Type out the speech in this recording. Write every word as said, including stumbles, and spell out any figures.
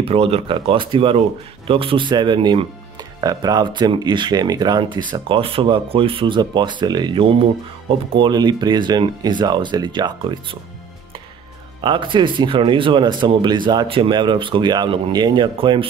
Prodor ka Gostivaru, dok su severnim pravcem išli emigranti sa Kosova koji su zaposeli Ljumu, opkolili Prizren i zauzeli Đakovicu. Akcija je sinhronizovana sa mobilizacijom evropskog javnog mnjenja kojem